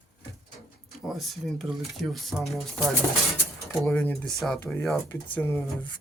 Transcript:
Ось він прилетів саме останній в половині 10-го. Я під цим.